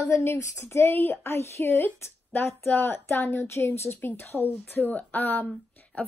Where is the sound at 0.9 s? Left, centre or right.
Left.